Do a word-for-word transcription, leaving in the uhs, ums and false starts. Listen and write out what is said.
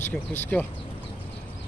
खुस्क्यो खुस्क्यो।